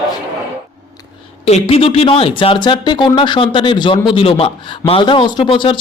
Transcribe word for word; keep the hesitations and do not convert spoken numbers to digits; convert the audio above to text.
একটি দুটি নয়, চার চারটে কন্যা সন্তানের জন্ম দিল মা। মালদা অস্ত্রোপচার।